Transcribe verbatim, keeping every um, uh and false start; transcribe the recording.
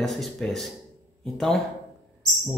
Dessa espécie. Então,